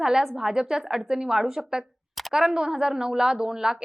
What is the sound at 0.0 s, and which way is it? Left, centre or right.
A woman's voice, centre.